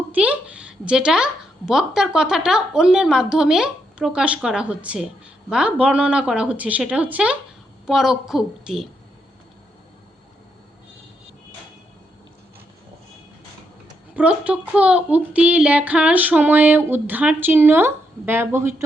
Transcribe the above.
উক্তি যেটা বক্তার কথাটা অন্যের মাধ্যমে প্রকাশ করা হচ্ছে বা বর্ণনা করা হচ্ছে, সেটা হচ্ছে পরোক্ষ উক্তি। প্রত্যক্ষ উক্তি লেখার সময়ে উদ্ধার চিহ্ন ব্যবহৃত।